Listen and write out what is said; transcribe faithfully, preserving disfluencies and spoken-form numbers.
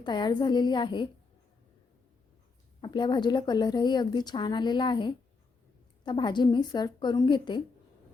तयार झालेली आहे. आपल्या भाजीला कलरही अगदी छान आलेला आहे. आता भाजी मी सर्व करून घेते.